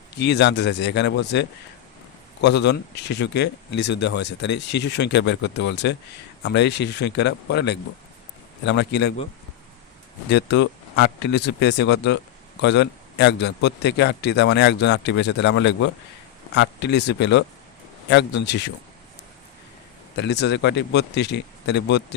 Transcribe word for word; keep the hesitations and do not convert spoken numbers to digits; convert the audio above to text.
কি জানতে চাইছে? এখানে বলছে কতজন শিশুকে লিচু দেওয়া হয়েছে। তাহলে শিশুর সংখ্যা বের করতে বলছে। আমরা এই শিশু সংখ্যাটা পরে লিখব। তাহলে আমরা কী লিখব? যেহেতু আটটি লিচু পেয়েছে কত কজন? একজন। প্রত্যেকে আটটি, তার মানে একজন আটটি পেয়েছে। তাহলে আমরা লিখব আটটি লিচু পেল একজন শিশু। তাহলে লিচু আছে কয়টি? বত্রিশটি। তাহলে বত্রিশ।